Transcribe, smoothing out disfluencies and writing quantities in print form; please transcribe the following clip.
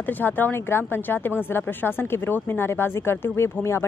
छात्राओं ने ग्राम पंचायत एवं जिला प्रशासन के विरोध में नारेबाजी करते हुए भूमि।